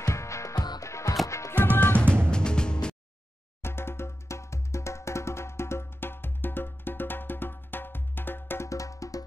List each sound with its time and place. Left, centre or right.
0.0 s music: left
0.8 s music: left
2.0 s music: right
2.3 s music: centre
3.6 s music: left
8.6 s music: left